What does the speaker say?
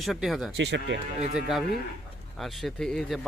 66,000। 66,000। এই যে গাভী আর সাথে এই যে।